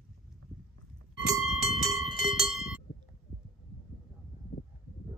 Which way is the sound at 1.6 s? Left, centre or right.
Centre.